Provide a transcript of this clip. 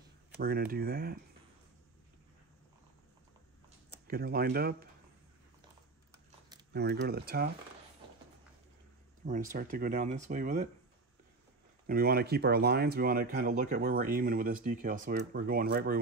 We're gonna do that. Get her lined up. And we're gonna go to the top. We're gonna start to go down this way with it. And we wanna keep our lines. We wanna kind of look at where we're aiming with this decal. So we're going right where we